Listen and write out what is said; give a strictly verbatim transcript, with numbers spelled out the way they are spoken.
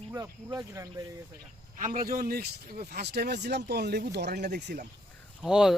পুরা পুরা গ্রাম বেড়ে গেছে গা। আমরা যখন next first time আসছিলাম তখন লেবু ধরাই না দেখছিলাম। হ।